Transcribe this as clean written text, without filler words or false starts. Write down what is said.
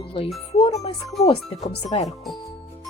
Круглої форми з хвостиком зверху.